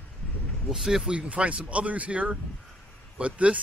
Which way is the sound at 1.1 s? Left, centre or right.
Right.